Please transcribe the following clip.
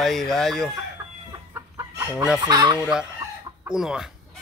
Ahí, gallo, con una finura 1A.